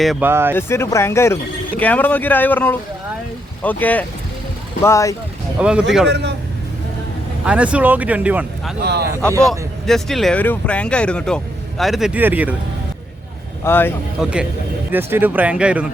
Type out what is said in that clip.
By. Just ഒരു prank ആയിരുന്നു. Camera നോക്കി ആയി പറഞ്ഞോളൂ. Okay, bye. അപ്പോൾ കുത്തിക്കോളൂ. അനസ് വ്ളോഗ് 21. അപ്പോൾ ജസ്റ്റ് ഇല്ലേ, ഒരു പ്രാങ്ക് ആയിരുന്നു കേട്ടോ, ആരും തെറ്റിദ്ധരിക്കരുത്. ആയ്, ഓക്കെ, ജസ്റ്റ് ഒരു പ്രാങ്ക് ആയിരുന്നു.